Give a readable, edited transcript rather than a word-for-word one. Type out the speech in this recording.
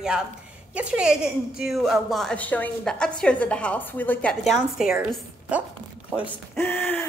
Yesterday I didn't do a lot of showing the upstairs of the house. We looked at the downstairs. Oh, close.